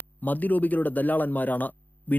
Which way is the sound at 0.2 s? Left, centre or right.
Left.